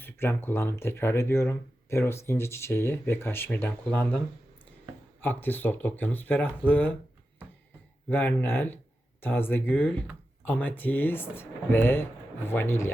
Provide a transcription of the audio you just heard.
Supreme kullandım, tekrar ediyorum. Peros inci çiçeği ve kaşmirden kullandım. Actisoft okyanus ferahlığı, Vernel, taze gül, amatist ve vanilya.